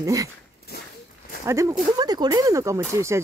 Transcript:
ね。あ、でもここまで来れるのかも、駐車。